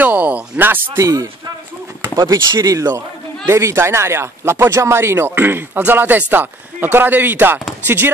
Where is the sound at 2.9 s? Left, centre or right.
Right.